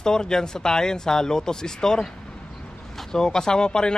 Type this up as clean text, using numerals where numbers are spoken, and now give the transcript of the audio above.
Store dyan sa Tayen, sa Lotus Store. So kasama pa rin.